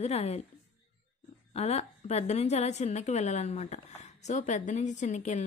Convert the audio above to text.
రాయాలి. అలా పెద్ద నుంచి అలా చిన్నకి వెళ్ళాలన్నమాట. సో పెద్ద నుంచి చిన్నకి.